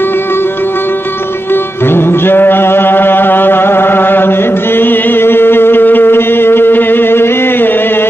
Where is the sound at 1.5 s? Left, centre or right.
Left.